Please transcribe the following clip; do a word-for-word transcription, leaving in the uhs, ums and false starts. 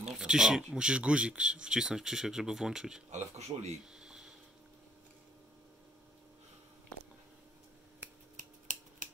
Wciśnij, musisz guzik wcisnąć, Krzysiek, żeby włączyć. Ale w koszuli.